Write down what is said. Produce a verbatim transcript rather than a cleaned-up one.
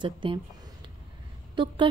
सकते हैं। तो।